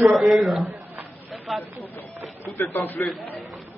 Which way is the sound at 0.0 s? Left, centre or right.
Centre.